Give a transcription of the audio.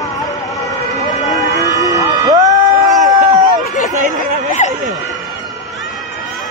सही लग रहा है भाई, सही है।